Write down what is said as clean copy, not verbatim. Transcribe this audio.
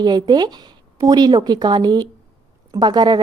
అయితే పూరీలోకి కానీ బగారా.